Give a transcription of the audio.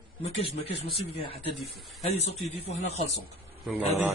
ما كاش مصيبة فيها حتى défaut. هذه sortie défaut هنا خلصوك. الله.